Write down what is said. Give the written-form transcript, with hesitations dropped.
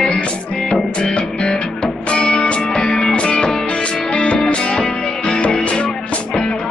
(no speech)